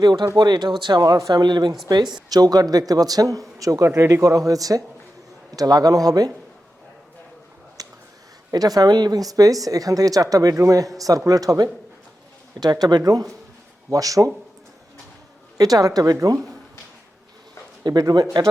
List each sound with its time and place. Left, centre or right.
0.0 s speech: right
3.8 s speech: right
7.8 s a sound: right
8.5 s speech: right
12.6 s speech: right
13.0 s speech: right
15.5 s speech: right
17.8 s speech: right